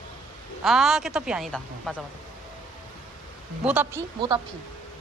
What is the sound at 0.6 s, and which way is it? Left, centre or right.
Speech, centre.